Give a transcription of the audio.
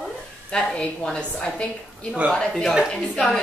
That egg one is, I think, you know what, I think anything.